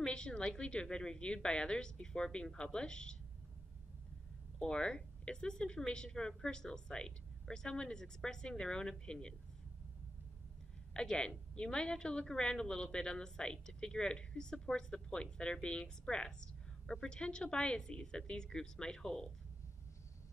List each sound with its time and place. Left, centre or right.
0.0 s a woman's voice: centre
4.6 s a woman's voice: centre
10.9 s a woman's voice: centre